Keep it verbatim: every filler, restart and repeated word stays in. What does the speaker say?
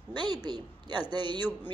Maybe. Yes, they you.